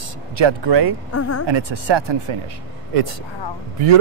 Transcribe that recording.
Jet gray, and it's a satin finish. It's beautiful.